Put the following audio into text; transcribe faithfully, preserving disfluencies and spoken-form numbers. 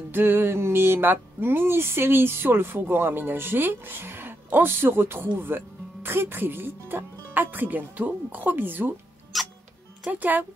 De mes, ma mini-série sur le fourgon aménagé. On se retrouve très très vite. À très bientôt. Gros bisous. Ciao ciao.